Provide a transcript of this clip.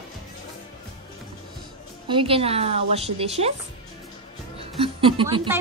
Are you gonna wash the dishes? One time.